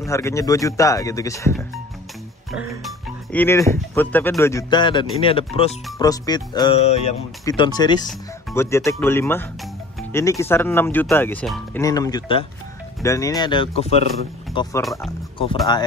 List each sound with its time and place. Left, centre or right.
0.0 s speech: centre
2.5 s speech: centre
14.8 s speech: centre